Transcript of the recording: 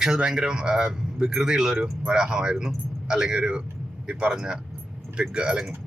പക്ഷെ അത് ഭയങ്കര വികൃതിയുള്ളൊരു വരാഹമായിരുന്നു, അല്ലെങ്കിൽ ഒരു ഈ പറഞ്ഞ പിഗ് അല്ലെങ്കിൽ.